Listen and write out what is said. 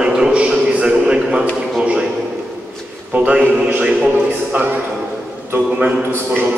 Najdroższy wizerunek Matki Bożej. Podaję niżej opis aktu, dokumentu sporządzonego.